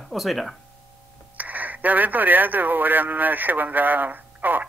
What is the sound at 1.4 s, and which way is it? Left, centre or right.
Speech, right.